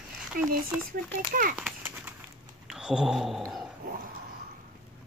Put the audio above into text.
And this is what I got. Oh.